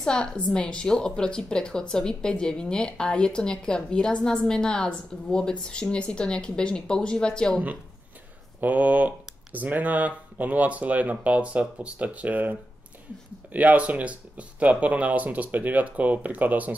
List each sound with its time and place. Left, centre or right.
0.0 s speech: centre
8.5 s speech: right